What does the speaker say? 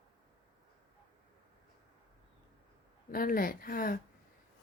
นั่นแหละถ้า